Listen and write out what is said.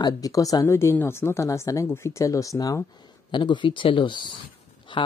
Because I know they not understand. Go fit tell us now. I no go fit tell us.